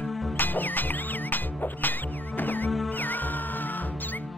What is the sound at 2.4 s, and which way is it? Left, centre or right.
Music, left.